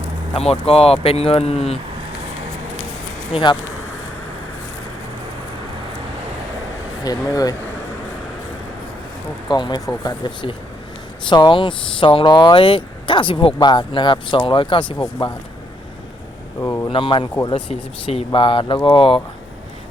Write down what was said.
ทั้งหมดก็เป็นเงิน นี่ครับ เห็นไหมเอ่ยโอ้กล้องไม่โฟกัส FC 296 บาทนะครับ 296 บาท โอ้น้ำมันขวดละ 44 บาท แล้วก็